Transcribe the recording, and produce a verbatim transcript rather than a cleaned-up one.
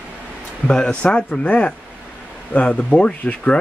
But aside from that, uh, the board's just great.